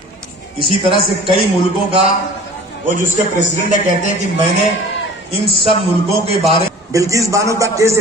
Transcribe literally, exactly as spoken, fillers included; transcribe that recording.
इसी तरह से कई मुल्कों का वो जिसके प्रेसिडेंट है कहते हैं कि मैंने इन सब मुल्कों के बारे बिल्किस बानो का केस।